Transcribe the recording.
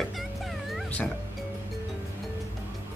Bisa nggak?